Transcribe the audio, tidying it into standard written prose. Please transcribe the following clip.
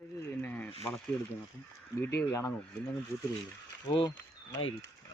പിന്നെ വളർത്തിയെടുക്കണം. അപ്പം വീട്ടിൽ ഇണങ്ങും, പിന്നെ അങ്ങ് പൂത്തിരില്ലേ. ഓ. മയിൽ.